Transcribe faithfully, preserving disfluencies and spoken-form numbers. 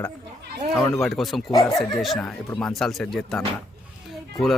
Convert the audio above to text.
అవును, వాటి కోసం కూలర్ సెట్ చేసిన. ఇప్పుడు మంచాలు సెట్ చేస్తాను. కూలర్.